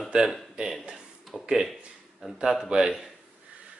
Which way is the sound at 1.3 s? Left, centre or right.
Centre.